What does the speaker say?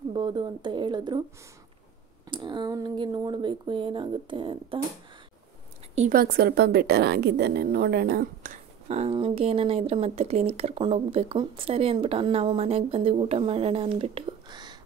ಬೋದು ಅಂತ ಹೇಳಿದ್ರು. ಅವನಿಗೆ ನೋಡಬೇಕು ಏನಾಗುತ್ತೆ ಅಂತ. ಇವಾಗ ಸ್ವಲ್ಪ ಬೆಟರ್ ಆಗಿದ್ದಾನೆ, ನೋಡೋಣ. ಹಾಗೆ ಏನಾನ ಇದ್ದರೆ ಮತ್ತೆ ಕ್ಲಿನಿಕ್ ಕರ್ಕೊಂಡು ಹೋಗಬೇಕು. ಸರಿ ಅಂದ್ಬಿಟ್ಟು ಅವ್ನು ನಾವು ಮನೆಗೆ ಬಂದು ಊಟ ಮಾಡೋಣ ಅಂದ್ಬಿಟ್ಟು.